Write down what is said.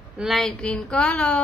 Light green color.